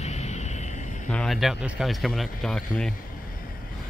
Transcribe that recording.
I doubt this guy's coming up to talk to me.